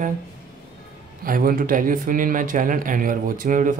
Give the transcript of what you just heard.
I want to tell you, if you're in my channel and you are watching my video.